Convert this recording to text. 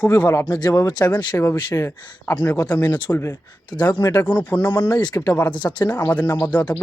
খুবই ভালো, আপনি যেভাবে চাইবেন সেভাবে সে আপনার কথা মেনে চলবে। তো যাই হোক, মেয়েটার কোনো ফোন নাম্বার নাই, স্ক্রিপ্টটা বাড়াতে চাচ্ছে না, আমাদের নাম্বার দেওয়া থাকবে।